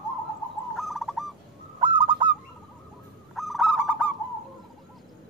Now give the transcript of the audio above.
(no speech)